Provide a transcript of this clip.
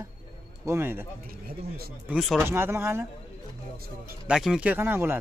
Bo'lmaydi. Bilmadim unisini. Bugun so'rashmadimi hali? Yo'q, so'rashmadi. Dokumentga qanaqa bo'ladi?